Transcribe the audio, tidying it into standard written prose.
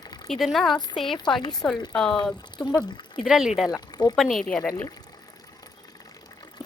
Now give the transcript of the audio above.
ಇದನ್ನು ಸೇಫಾಗಿ ತುಂಬ ಇದರಲ್ಲಿ ಇಡಲ್ಲ, ಓಪನ್ ಏರಿಯಾದಲ್ಲಿ.